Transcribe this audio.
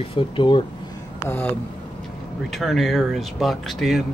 Foot door. Return air is boxed in.